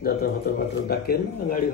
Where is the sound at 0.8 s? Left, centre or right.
Left.